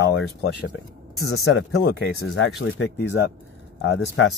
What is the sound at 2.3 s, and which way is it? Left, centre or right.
Speech, left.